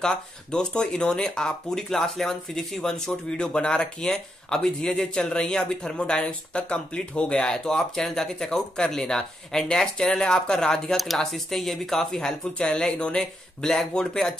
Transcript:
का। दोस्तों इन्होंने आप पूरी क्लास 11 फिजिक्स की one shot video बना रखी है, अभी धीरे धीरे चल रही है, अभी थर्मोडायनेमिक्स तक कंप्लीट हो गया है, तो आप चैनल जाके चेकआउट कर लेना। And next channel है आपका राधिका क्लासेस थे, ये भी काफी हेल्पफुल चैनल है। इन्होंने ब्लैक बोर्ड पे अच्छे